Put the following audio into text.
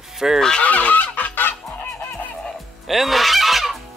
Very cool. And the